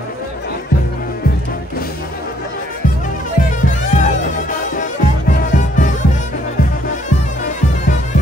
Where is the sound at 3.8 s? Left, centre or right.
Left.